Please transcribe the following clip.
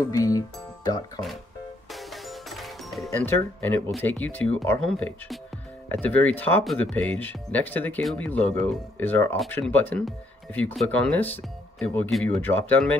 kob.com. Hit enter, and it will take you to our homepage. At the very top of the page, next to the KOB logo, is our option button. If you click on this, it will give you a drop-down menu.